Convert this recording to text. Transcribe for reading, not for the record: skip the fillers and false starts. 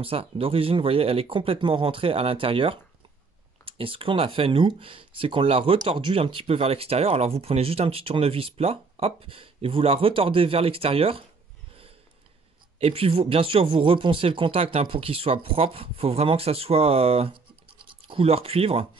Comme ça, d'origine, vous voyez, elle est complètement rentrée à l'intérieur. Et ce qu'on a fait, nous, c'est qu'on l'a retordue un petit peu vers l'extérieur. Alors, vous prenez juste un petit tournevis plat, hop, et vous la retordez vers l'extérieur. Et puis, vous, bien sûr, vous reponcez le contact, hein, pour qu'il soit propre. Il faut vraiment que ça soit couleur cuivre.